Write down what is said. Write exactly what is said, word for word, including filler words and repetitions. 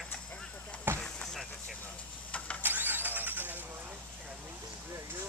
The sun just came up.